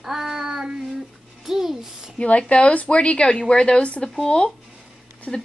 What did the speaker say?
These. You like those? Where do you go? Do you wear those to the pool? To the